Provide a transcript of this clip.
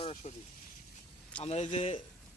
সরাসরি আমরা এই যে।